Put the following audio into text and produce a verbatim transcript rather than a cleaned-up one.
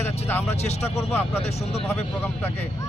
যাচ্ছে যে আমরা চেষ্টা করব আপনাদের সুন্দরভাবে প্রোগ্রামটাকে।